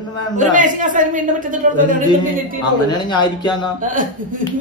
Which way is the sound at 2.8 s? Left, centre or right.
Centre.